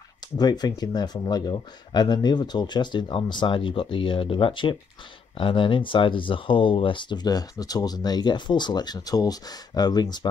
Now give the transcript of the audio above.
Great thinking there from Lego. And then the other tool chest, on the side you've got the ratchet, and then inside is the whole rest of the tools in there. You get a full selection of tools, ring spanner.